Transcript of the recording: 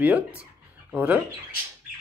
Wird, oder?